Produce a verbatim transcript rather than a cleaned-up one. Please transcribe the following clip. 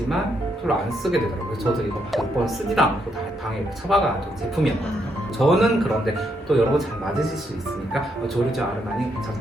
별로 안 쓰게 되더라고요. 저도 이거 몇 번 쓰지도 않고 다 방에 이렇게 처박아둔 제품이었거든요. 저는 그런데 또 여러분 잘 맞으실 수 있으니까 조르지오 아르마니 괜찮다.